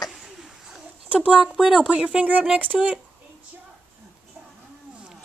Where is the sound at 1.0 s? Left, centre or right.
Centre.